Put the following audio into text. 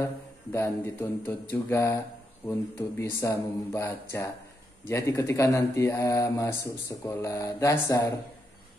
Dan dituntut juga untuk bisa membaca. Jadi ketika nanti masuk sekolah dasar,